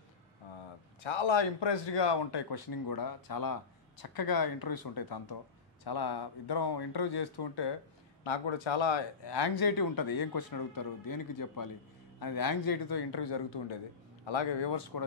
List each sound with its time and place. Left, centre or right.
1.0 s speech: left
8.2 s speech: left